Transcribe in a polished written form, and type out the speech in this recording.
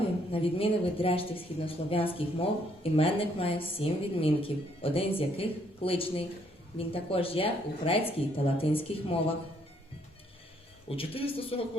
На відміну від решти східнослов'янських мов, іменник має сім відмінків, один з яких кличний. Він також є у грецькій та латинській мовах. У 448